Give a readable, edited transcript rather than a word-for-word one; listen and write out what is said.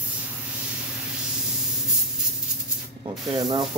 Okay, now